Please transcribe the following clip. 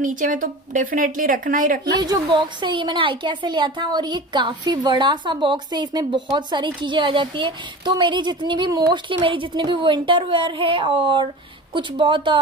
नीचे में तो डेफिनेटली रखना ही रखना। ये जो बॉक्स है ये मैंने आइकिया से लिया था और ये काफी बड़ा सा बॉक्स है, इसमें बहुत सारी चीजें आ जाती है। तो मेरी जितनी भी मोस्टली मेरी जितनी भी विंटर वेयर है और कुछ बहुत।